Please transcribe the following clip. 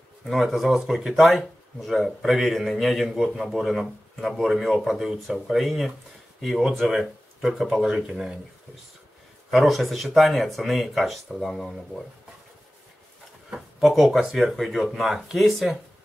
Но это заводской Китай, уже проверенный не один год наборы Мио продаются в Украине. И отзывы только положительные о них. То есть хорошее сочетание цены и качества данного набора. Упаковка сверху идет на кейсе.